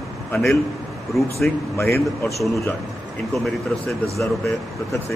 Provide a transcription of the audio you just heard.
अनिल, रूप सिंह, महेंद्र और सोनू जाट, इनको मेरी तरफ से 10,000 रुपये पृथक से।